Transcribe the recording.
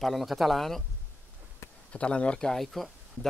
Parlano catalano, catalano arcaico.